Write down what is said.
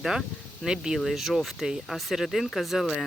Да? Не білий, жовтий, а серединка зелена.